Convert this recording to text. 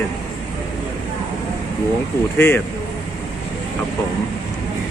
หลวงปู่เทศ ครับผม